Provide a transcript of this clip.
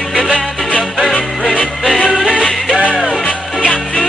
Advantage of everything. Got to.